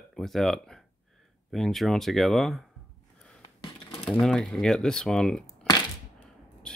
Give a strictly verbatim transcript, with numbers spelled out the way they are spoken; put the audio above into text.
Without being drawn together. And then I can get this one.